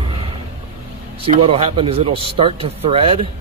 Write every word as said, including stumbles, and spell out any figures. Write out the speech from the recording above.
See, what'll happen is it'll start to thread.